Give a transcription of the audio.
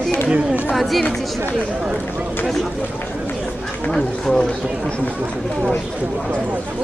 А, 9,4. Ну, по текущему курсу сколько?